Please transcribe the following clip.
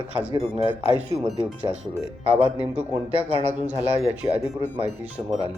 खासगी रुग्णालयात ICU मध्ये उपचार सुरू आहेत. हा वाद नेमकं कोणत्या कारणातून झाला याची अधिकृत माहिती समोर आली.